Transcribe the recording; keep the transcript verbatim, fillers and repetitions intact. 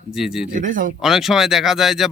জি জি জি। এটাই স্বাভাবিক। অনেক সময় দেখা যায় যে।